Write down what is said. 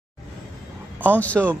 Also,